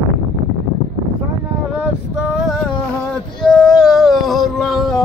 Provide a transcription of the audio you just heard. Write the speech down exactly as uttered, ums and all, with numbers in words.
Sana hasta diyorlar.